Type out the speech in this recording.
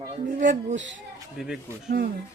Vivek Ghosh. Vivek Ghosh.